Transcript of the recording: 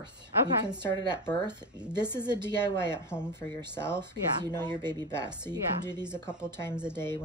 Okay. You can start it at birth. This is a DIY at home for yourself because you know your baby best. So you can do these a couple times a day.